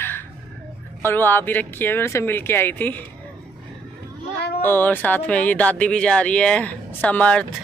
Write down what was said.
और वो आ भी रखी है, मेरे से मिल के आई थी। और साथ में ये दादी भी जा रही है, समर्थ।